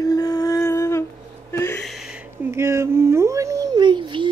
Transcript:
Love. Good morning, my.